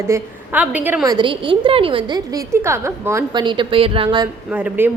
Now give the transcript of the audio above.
அப்படிங்கிற மாதிரி இந்திராணி வந்து ரித்திகாவை வார்ன் பண்ணிட்டு போயிடுறாங்க. மறுபடியும்.